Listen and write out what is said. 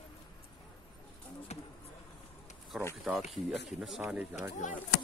Ka rawh khita a khi nasa a ni khilai khian.